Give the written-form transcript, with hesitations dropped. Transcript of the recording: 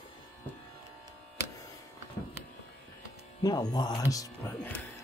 Not lost, but.